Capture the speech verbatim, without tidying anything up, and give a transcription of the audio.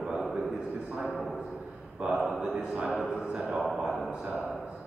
Boat with his disciples, but the disciples had set off by themselves.